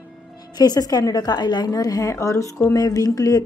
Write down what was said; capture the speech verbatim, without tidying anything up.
Faces Canada का eyeliner है और उसको मैं विंग।